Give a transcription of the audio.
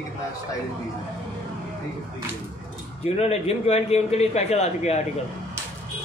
कितना stylish piece है, 350 की रेंज। जिन्होंने जिम ज्वाइन किया उनके लिए स्पेशल आ चुके हैं आर्टिकल।